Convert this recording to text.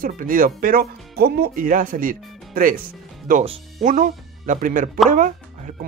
Sorprendido, pero ¿cómo irá a salir? 3, 2, 1, la primera prueba. A ver cómo.